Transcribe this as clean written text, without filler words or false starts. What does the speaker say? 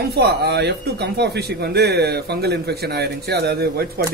F2 கம்ஃபா ஃபிஷ்ஷுக்கு வந்து fungal infection ஆயிருந்துச்சு, அதாவது white spot.